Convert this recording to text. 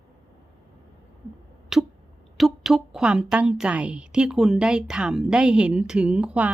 ทุกความตั้งใจที่คุณได้ทำได้เห็นถึงควา